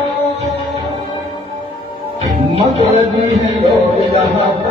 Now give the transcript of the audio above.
मतलबी है लोग यहाँ।